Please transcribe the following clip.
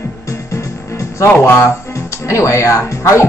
So, anyway, how are you